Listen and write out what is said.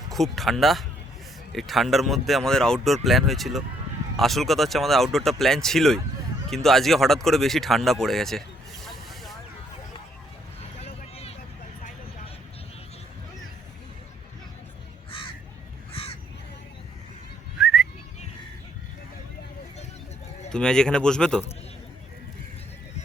খুব ঠান্ডা, এই ঠান্ডার মধ্যে আমাদের আউটডোর প্ল্যান হয়েছিল। আসল কথা হচ্ছে আমাদের আউটডোরটা প্ল্যান ছিলই, কিন্তু আজকে হঠাৎ করে বেশি ঠান্ডা পড়ে গেছে। তুমি আজ এখানে বসবে তো?